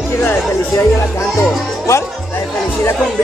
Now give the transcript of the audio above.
La de felicidad yo la canto. ¿Cuál? La de felicidad con.